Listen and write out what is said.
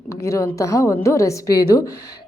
ಇರುವಂತಹ ಒಂದು ರೆಸಿಪಿ ಇದು.